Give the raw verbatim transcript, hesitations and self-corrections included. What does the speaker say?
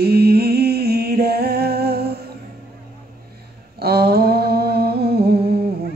Out on.